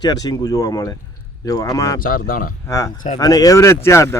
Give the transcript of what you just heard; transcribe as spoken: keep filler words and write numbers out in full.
ચાર શીંગું જોવા મળે. જો આમાં ચાર દાણા. હા, અને એવરેજ ચાર દાણા.